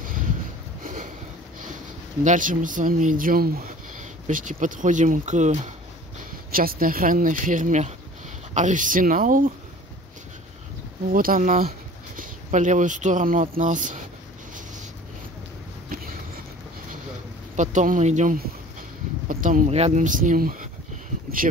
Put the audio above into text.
Дальше мы с вами идем, почти подходим к частной охранной фирме «Арсенал». Вот она по левую сторону от нас. Потом мы идем, потом рядом с ним.